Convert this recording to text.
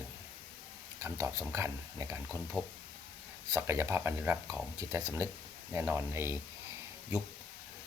คำตอบสำคัญในการค้นพบ ศักยภาพอันลึกลับของจิตใต้สำนึกแน่นอนใน ยุค